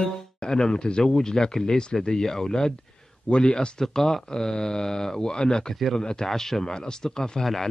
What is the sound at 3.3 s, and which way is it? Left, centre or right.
Speech, left.